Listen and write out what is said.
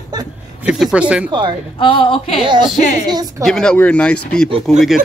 50%. Card. Oh, okay. Yeah, okay. This is his card. Given that we're nice people, could we get